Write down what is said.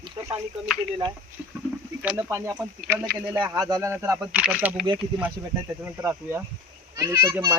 इथं पाणी कमी केलेलं आहे, तिकडनं पाणी आपण तिकडनं केलेलं आहे. हा झाल्यानंतर आपण तिकडचा बघूया किती मासे भेटतात, त्याच्यानंतर आटूया. आणि इथं जे.